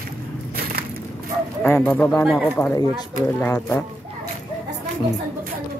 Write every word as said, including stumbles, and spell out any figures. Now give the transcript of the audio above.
Ayan, bababa na ako para i-explore lahat ha. Hmm.